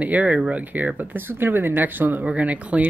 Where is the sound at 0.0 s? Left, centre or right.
Right.